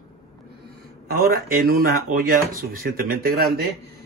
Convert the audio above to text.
Ahora en una olla suficientemente grande.